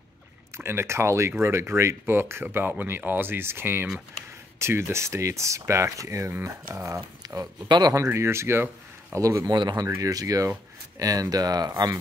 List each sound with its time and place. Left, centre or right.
0.6 s speech: right
7.2 s speech: right
8.1 s speech: right
11.0 s speech: right